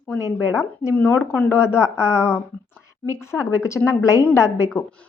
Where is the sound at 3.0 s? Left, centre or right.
Left.